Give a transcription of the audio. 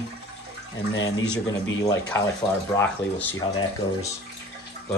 And then these are gonna be like cauliflower broccoli. We'll see how that goes.